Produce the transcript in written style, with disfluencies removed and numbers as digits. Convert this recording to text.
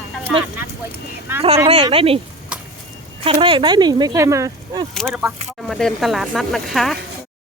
ตลาดนัดบัวเชมา ครั้งแรกได้นี่ ครั้งแรกได้นี่ไม่เคยมา มาเดินตลาดนัดนะคะ